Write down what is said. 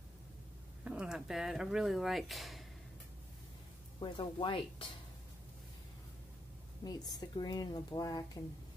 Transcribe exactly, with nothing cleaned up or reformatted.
That one's not bad. I really like where the white meets the green and the black and